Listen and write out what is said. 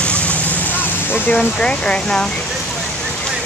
They're doing great right now.